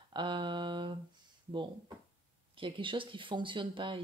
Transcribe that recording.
Bon, qu'il y a quelque chose qui ne fonctionne pas.